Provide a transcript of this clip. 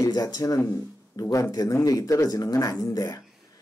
일 자체는 누구한테 능력이 떨어지는 건 아닌데.